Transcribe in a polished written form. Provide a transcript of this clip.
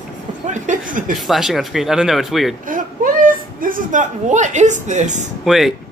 What is this? It's flashing on screen. I don't know, it's weird. What is this? Is not. What is this? Wait.